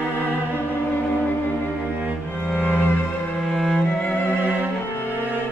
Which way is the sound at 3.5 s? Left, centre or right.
Centre.